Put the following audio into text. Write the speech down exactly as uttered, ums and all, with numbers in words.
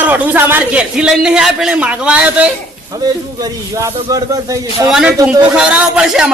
રોડું છે, અમારે ઘેરથી લઈને નહીં આવે, પેલે માગવા આવ્યો તો એ. હવે શું કરી? આ તો ગડબડ થઈ ગઈ. ઓને ટૂંપો ખવડાવવો પડશે.